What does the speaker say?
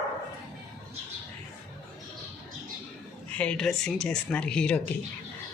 Hair dressing చేస్తున్నారు హీరోకి.